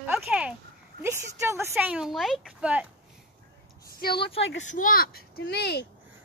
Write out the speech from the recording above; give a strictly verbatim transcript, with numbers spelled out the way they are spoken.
Okay, this is still the same lake, but still looks like a swamp to me.